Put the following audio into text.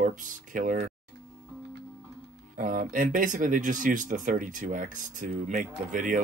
Corpse Killer. And basically they just used the 32X to make the video.